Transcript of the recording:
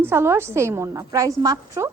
Salwar, same ওড়না, price মাত্র।